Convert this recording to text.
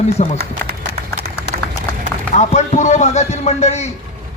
मी समजतो. आपण पूर्व भागातील मंडळी.